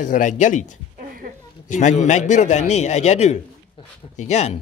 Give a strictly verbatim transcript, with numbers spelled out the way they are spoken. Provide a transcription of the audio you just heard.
Ez a reggelit? És meg, megbírod enni egyedül? Igen?